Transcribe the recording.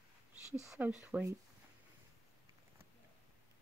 She's so sweet.